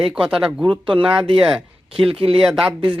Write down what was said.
এই কথাটা গুরুত্ব না দিয়ে খিলখিলিয়ে দাঁত।